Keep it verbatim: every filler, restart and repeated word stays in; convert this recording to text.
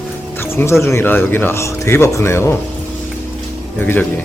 다 공사 중이라 여기는 아, 되게 바쁘네요. 여기저기.